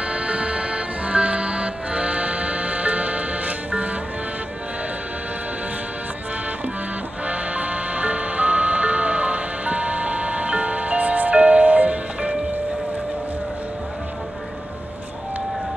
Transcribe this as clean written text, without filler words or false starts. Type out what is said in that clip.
(no speech)